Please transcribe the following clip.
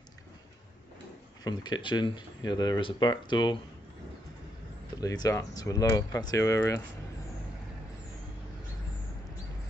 From the kitchen, yeah, there is a back door that leads out to a lower patio area.